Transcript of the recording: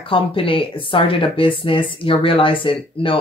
Company, started a business, you're realizing, no,